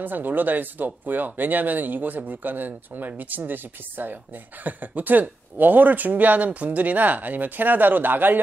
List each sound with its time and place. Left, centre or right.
0.0 s speech: right